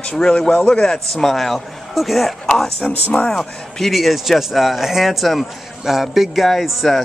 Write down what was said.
Really well. Look at that smile. Look at that awesome smile. Petey is just a handsome, big guy's.